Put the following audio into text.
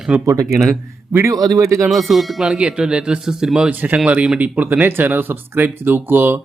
റിപ്പോർട്ടൊക്കെയാണ്. Video ആദ്യമായിട്ട് കാണുന്ന സുഹൃത്തുക്കളാണെങ്കിൽ ഏറ്റവും ലേറ്റസ്റ്റ് സിനിമാ വിശേഷങ്ങൾ അറിയാൻ വേണ്ടി ഇപ്പോൾ തന്നെ ചാനൽ സബ്സ്ക്രൈബ് ചെയ്ത് നോക്കുക.